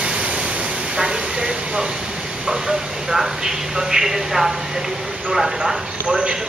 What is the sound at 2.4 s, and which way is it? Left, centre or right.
A man's voice, centre.